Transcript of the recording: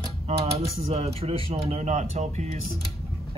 This is a traditional no-knot tailpiece.